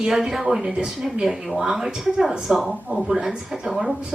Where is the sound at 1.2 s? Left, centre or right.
Centre.